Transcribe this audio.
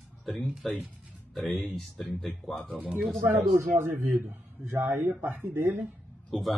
33, 34, alguma E o governador João Azevedo? Já aí, a partir dele? O